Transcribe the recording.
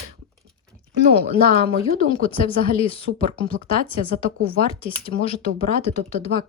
Ну, на мою думку, це взагалі супер комплектація. За таку вартість можете обрати, тобто два.